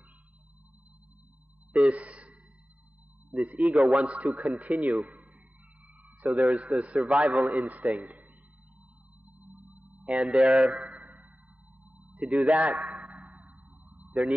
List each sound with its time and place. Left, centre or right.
1.7 s a sound: right
3.3 s a man's voice: right
3.7 s a man's voice: centre
4.0 s a man's voice: right
6.5 s a man's voice: right
10.0 s speech: centre
10.9 s a sound: right
12.0 s a man's voice: right
13.2 s sonar: right